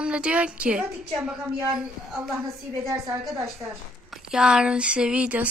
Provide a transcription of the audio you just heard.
Da diyor ki Buna dikeceğim bakalım yarın Allah nasip ederse arkadaşlar. Yarın size video.